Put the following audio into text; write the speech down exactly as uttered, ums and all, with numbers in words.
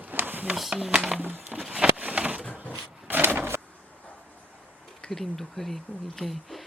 열심히 그림도 그리고 이게.